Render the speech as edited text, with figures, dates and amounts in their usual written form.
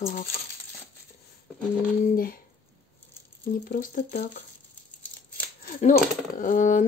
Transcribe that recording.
Как? Не просто так. Но